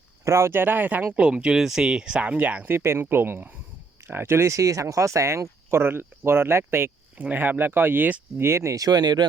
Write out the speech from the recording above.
เราจะได้ทั้งกลุ่มจุลินทรีย์ 3 อย่างที่เป็นกลุ่ม จุลินทรีย์สังเคราะห์แสงกรดแลคติกนะครับแล้วก็ยีสต์นี่ช่วยในเรื่อง